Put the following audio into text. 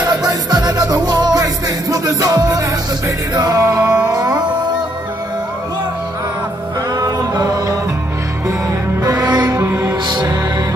I break down another wall. Great things will dissolve, and I have to make it all. I found love, it made me sing.